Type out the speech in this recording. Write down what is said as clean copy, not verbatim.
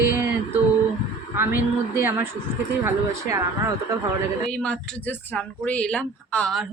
তো আমের মধ্যে আমার শ্বশুর খেতেই ভালোবাসে, আর আমার অতটা ভালো লাগে না। এই মাত্র জাস্ট স্নান করে এলাম, আর।